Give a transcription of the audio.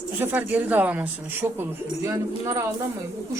Bu sefer geri de alamazsınız. Şok olursunuz. Yani bunlara aldanmayın. Bu kuş